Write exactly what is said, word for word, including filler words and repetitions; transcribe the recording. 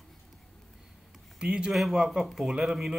P जो है वो आपका पोलर अमीनो।